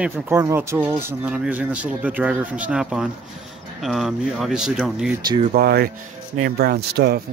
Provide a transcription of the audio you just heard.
Came from Cornwell Tools, and then I'm using this little bit driver from Snap-on. You obviously don't need to buy name brand stuff.